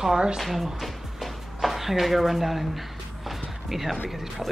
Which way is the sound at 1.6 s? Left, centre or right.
Centre.